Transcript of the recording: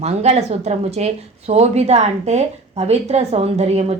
మంగళసూత్రముచే శోభిత అంటే పవిత్ర సౌందర్యము.